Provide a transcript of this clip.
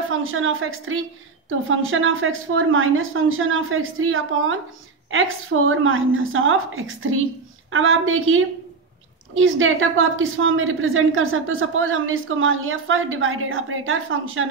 Function of x3, तो function of x4 minus function of x3 upon x4 minus of x3। अब आप देखिए इस डेटा को आप किस फॉर्म में रिप्रेजेंट कर सकते हो। सपोज हमने इसको मान लिया first divided operator function।